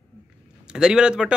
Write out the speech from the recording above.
Is that even at the